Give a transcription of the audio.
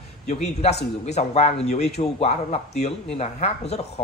Nhiều khi chúng ta sử dụng cái dòng vang nhiều echo quá nó lặp tiếng nên là hát nó rất là khó.